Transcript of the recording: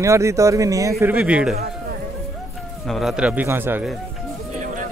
शनिवार इतवार भी नहीं है, फिर भी भीड़ है। नवरात्र अभी कहाँ से आ गए?